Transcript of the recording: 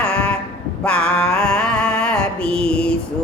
ભાભી.